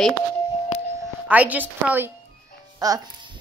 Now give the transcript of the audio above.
I just probably.